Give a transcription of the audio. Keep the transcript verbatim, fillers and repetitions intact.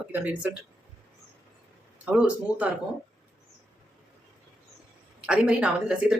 இதோட ரிசல்ட் அவ்வளோ ஒரு ஸ்மூத்தாக இருக்கும். அதே மாதிரி நான் வந்து இதில் சேர்த்துருக்க.